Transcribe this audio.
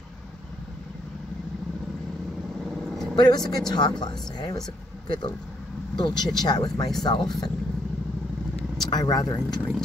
But it was a good talk last night. It was a good little chit-chat with myself, and I rather enjoyed